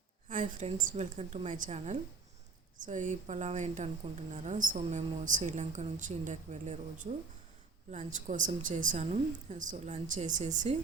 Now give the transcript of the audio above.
Hi friends, welcome to my channel. So ఈ pulao ఏంటనుకుంటున్నారా? So మేము శ్రీలంక నుంచి ఇండియాకి వెళ్ళే రోజు లంచ్ కోసం చేశాను. సో లంచ్ చేసేసి.